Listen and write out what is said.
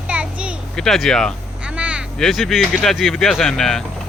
கிட்டாச்சியா? ஆமா. ஜேசிபி கிட்டாச்சிக்கு வித்தியாசம் என்ன?